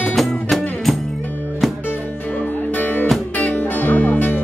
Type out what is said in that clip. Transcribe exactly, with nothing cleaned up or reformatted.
(no speech)